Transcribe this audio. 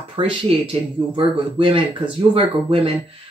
Appreciating you Virgo women, because you Virgo women.